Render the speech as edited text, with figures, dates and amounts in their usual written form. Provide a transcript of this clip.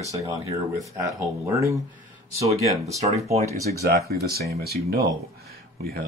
Focusing on here with at-home learning. So again, the starting point is exactly the same as you know. We have